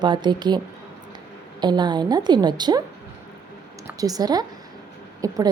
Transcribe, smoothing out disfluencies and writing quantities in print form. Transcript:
చపాతీకి ఎలా అయినా తినొచ్చు. చూసారా, ఇప్పుడు.